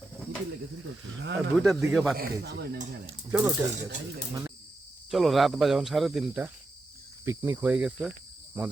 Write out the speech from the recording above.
আর 2টার দিকে ভাত খেয়েছি। চলো ঠিক আছে, মানে চলো রাত বাজে এখন 3:30, পিকনিক হয়ে গেছে।